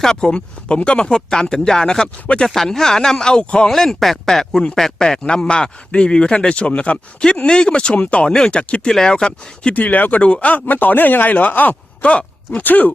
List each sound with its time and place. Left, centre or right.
0.0 s speech: centre
9.7 s speech: left